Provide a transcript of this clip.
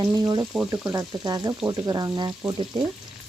எண்ணெயோடு போட்டுக்கிறதுக்காக போட்டுக்கிறோங்க. போட்டுட்டு.